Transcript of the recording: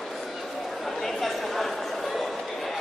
Attenta al suo colpo.